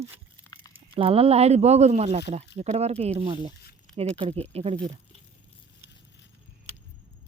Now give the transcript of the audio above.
లల్లల్లో ఆడిది బాగోదు మరలే. అక్కడ ఇక్కడ వరకు ఇరు మరలే. ఇది ఇక్కడికి ఇక్కడికి.